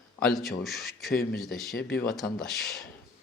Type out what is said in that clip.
Ali Çavuş köyümüzdeki bir vatandaş.